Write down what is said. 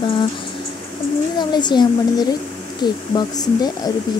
ഇന്ന് നമ്മൾ ചെയ്യാൻ പോകുന്നതൊരു കേക്ക് ബോക്സിന്റെ ഒരു പീസ്.